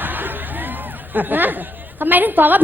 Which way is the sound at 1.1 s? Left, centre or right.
Right.